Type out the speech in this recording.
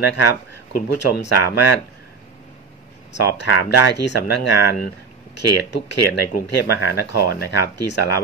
นะครับ คุณผู้ชมสามารถ สอบถามได้ที่สำนักงานเขตทุกเขตในกรุงเทพมหานครนะครับ ที่ศาลา